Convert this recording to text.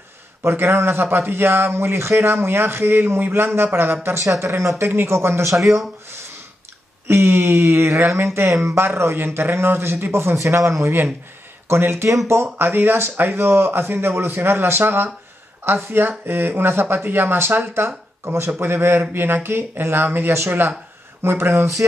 porque era una zapatilla muy ligera, muy ágil, muy blanda para adaptarse a terreno técnico cuando salió, y realmente en barro y en terrenos de ese tipo funcionaban muy bien. Con el tiempo, Adidas ha ido haciendo evolucionar la saga hacia una zapatilla más alta, como se puede ver bien aquí, en la media suela muy pronunciada.